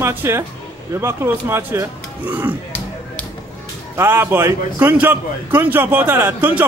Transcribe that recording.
Match here. We have a close match here. Ah boy, couldn't jump out of that. Couldn't jump.